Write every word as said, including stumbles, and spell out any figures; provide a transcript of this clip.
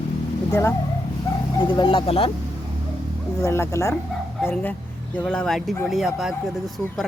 இதெல்லாம் இது வெள்ளை கலர், இது வெள்ளை கலர். பாருங்க, எவ்வளோ அடிப்பொலியாக பார்க்கறதுக்கு சூப்பராக.